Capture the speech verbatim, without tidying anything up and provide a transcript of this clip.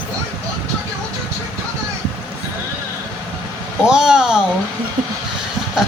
Wow.